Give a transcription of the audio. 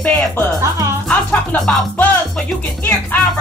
Bed bugs. I'm talking about bugs where you can hear conversation.